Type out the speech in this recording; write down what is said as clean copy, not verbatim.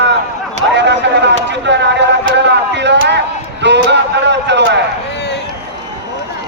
आड्याला कडेला अच्युत आहे, आड्याला कडेला अटील आहे, दोघांकडे चालू आहे.